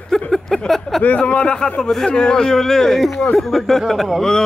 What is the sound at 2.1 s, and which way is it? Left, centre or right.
A man's voice, centre.